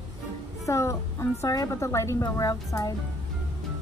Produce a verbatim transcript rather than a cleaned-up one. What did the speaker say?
So, I'm sorry about the lighting, but we're outside.